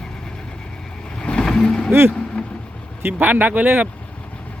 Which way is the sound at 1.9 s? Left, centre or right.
Right.